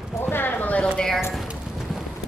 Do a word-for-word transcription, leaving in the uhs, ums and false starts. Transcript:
Hold on a little there.